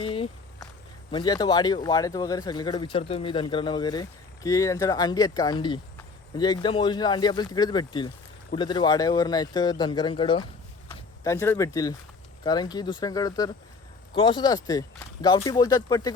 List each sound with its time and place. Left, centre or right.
0.0 s walk: centre
1.1 s speech: centre